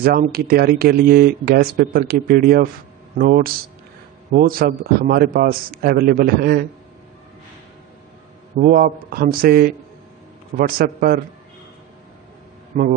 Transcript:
Exam की तैयारी के लिए गैस पेपर की PDF, notes, वो सब हमारे पास अवेलेबल हैं। वो आप हमसे व्हाट्सएप पर मंगवा।